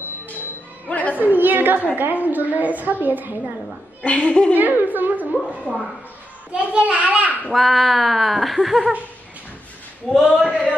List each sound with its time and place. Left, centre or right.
0.8 s music: left
1.1 s a sound: right
2.0 s a woman's voice: right
4.0 s speech: left
4.6 s a woman's voice: right
5.7 s speech: left
6.5 s a child's voice: right
7.5 s speech: centre
10.2 s a man's voice: centre